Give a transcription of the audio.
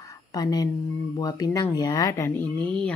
panen buah pinang ya. Dan ini yang